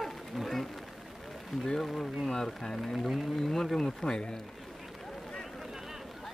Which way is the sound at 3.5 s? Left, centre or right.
Centre.